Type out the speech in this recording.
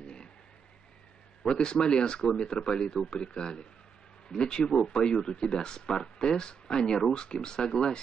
Вот и смоленского митрополита упрекали. Для чего поют у тебя спартес, а не русским согласием?